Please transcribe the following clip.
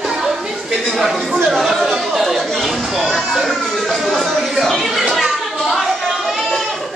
¿Qué te trajo?